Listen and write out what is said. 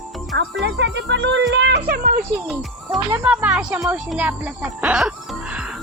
आपल्यासाठी पण उरले आशा मावशीनी ठेवले बाबा, आशा मावशीने आपल्यासाठी.